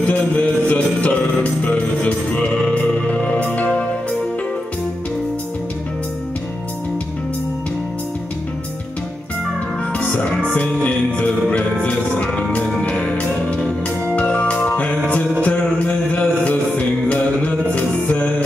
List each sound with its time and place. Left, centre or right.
0.0 s music: centre
10.5 s music: left